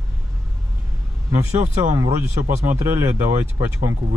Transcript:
Ну все, в целом, вроде все посмотрели. Давайте потихоньку.